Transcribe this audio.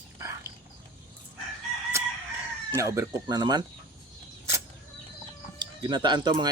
Na overcook na naman. Ginataan to mga